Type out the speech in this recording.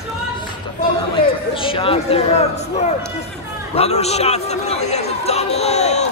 Stefanelli took the shot there. Another shot. Stefanelli has a double.